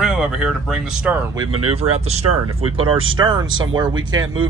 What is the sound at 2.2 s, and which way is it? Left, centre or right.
Speech, right.